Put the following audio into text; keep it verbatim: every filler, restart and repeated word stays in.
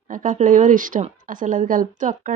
నాకు ఆ ఫ్లేవర్ ఇష్టం. అసలు అది కలుపుతూ అక్కడ.